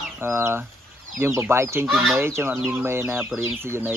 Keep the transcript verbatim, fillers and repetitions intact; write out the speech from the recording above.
អឺយើងបបែកចេញពីមេចឹងអត់មានមេណាបរៀនស៊ីចំណី។